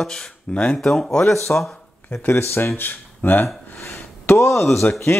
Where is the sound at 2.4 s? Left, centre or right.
Left.